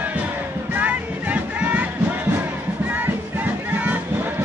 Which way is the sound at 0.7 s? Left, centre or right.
Right.